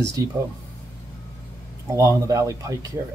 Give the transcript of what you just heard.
Depot along the Valley Pike here.